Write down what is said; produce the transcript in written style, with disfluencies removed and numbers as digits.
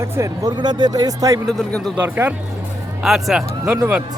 দেখছেন, বরগুনাতে এটা স্থায়ী বিনোদন কেন্দ্র দরকার। আচ্ছা, ধন্যবাদ।